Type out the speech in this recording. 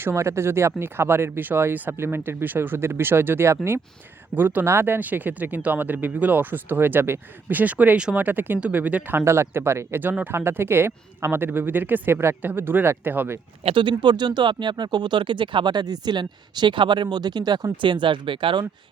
সময়টাতে যদি আপনি খাবারের বিষয়, সাপ্লিমেন্টের বিষয়, ওষুধের বিষয় যদি আপনি গুরুত্ব না দেন, সেক্ষেত্রে কিন্তু আমাদের বেবিগুলো অসুস্থ হয়ে যাবে। বিশেষ করে এই সময়টাতে কিন্তু বেবিদের ঠান্ডা লাগতে পারে। এজন্য ঠান্ডা থেকে আমাদের বেবিদেরকে সেফ রাখতে হবে, দূরে রাখতে হবে। এতদিন পর্যন্ত আপনি আপনার কবুতরকে যে খাবারটা দিচ্ছিলেন সেই খাবারের মধ্যে কিন্তু এখন চেঞ্জ আসবে, কারণ